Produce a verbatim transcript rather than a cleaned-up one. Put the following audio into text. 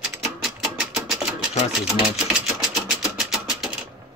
press as much.